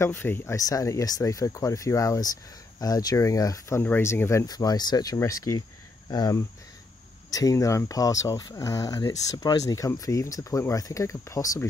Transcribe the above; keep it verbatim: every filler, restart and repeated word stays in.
Comfy. I sat in it yesterday for quite a few hours uh, during a fundraising event for my search and rescue um, team that I'm part of, uh, and it's surprisingly comfy, even to the point where I think I could possibly